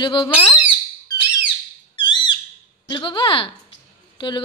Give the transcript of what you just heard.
বাবা, বাবা, টলু।